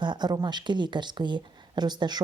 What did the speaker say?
Ромашки лікарської, розташований.